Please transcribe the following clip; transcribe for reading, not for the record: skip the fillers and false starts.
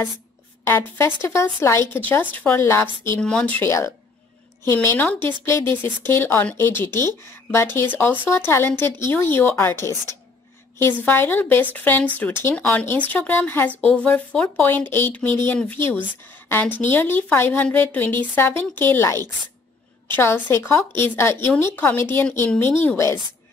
At festivals like Just for Laughs in Montreal. He may not display this skill on AGT, but he is also a talented yo-yo artist. His viral best friend's routine on Instagram has over 4.8 million views and nearly 527K likes. Charles Haycock is a unique comedian in many ways.